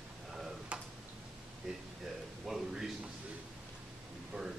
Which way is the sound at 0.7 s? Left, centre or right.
Right.